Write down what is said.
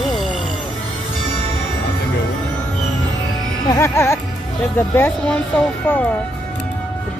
That's a good one. That's the best one so far. The